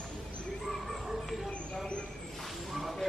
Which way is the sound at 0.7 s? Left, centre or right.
Centre.